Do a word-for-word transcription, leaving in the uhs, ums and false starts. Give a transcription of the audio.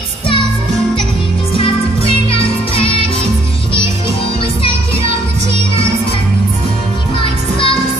Doesn't, then you just have to grin and bear it. If you always take it on the chin and spare it, you might as well just.